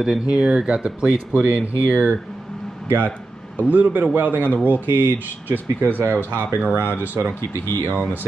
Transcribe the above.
In here, got the plates put in here, got a little bit of welding on the roll cage just because I was hopping around, just so I don't keep the heat on the